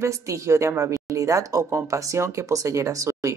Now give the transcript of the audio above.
vestigio de amabilidad o compasión que poseyera su hijo.